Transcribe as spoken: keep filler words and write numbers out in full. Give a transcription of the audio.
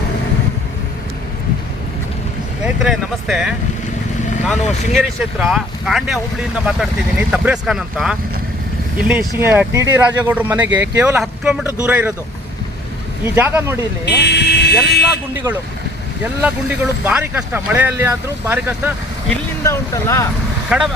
ಸ್ನೇಹಿತರೆ ನಮಸ್ತೆ, ನಾನು ಶೃಂಗೇರಿ ಕ್ಷೇತ್ರ ಕಾಂಡ್ಯ ಹುಬ್ಳಿಯಿಂದ ಮಾತಾಡ್ತಿದ್ದೀನಿ, ತಬ್ರೇಸ್ ಖಾನ್ ಅಂತ. ಇಲ್ಲಿ she T D ರಾಜೇಗೌಡರ ಮನೆಗೆ ಕೇವಲ ಹತ್ತು ಕಿಲೋಮೀಟರ್ ದೂರ ಇರೋದು. ಈ ಜಾಗ ನೋಡಿ, ಇಲ್ಲಿ ಎಲ್ಲ ಗುಂಡಿಗಳು, ಎಲ್ಲ ಗುಂಡಿಗಳು. ಭಾರಿ ಕಷ್ಟ, ಮಳೆಯಲ್ಲಿ ಆದರೂ ಭಾರಿ ಕಷ್ಟ. ಇಲ್ಲಿಂದ ಉಂಟಲ್ಲ ಕಡಬ.